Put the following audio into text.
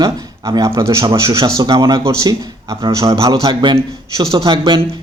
আমি আপনাদের সবার সুস্বাস্থ্য কামনা করছি। আপনারা সবাই ভালো থাকবেন, সুস্থ থাকবেন।